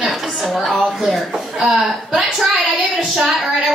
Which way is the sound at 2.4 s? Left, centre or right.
Centre.